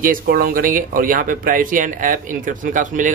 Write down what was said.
ये scroll down करेंगे और यहाँ पे privacy and app encryption का ऑप्शन मिलेगा।